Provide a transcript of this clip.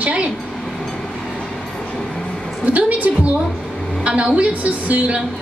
В доме тепло, а на улице сыро.